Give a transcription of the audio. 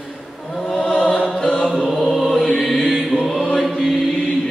Оттого и горькие.